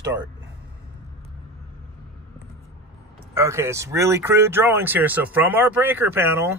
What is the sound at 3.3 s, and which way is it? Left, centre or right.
Speech, centre.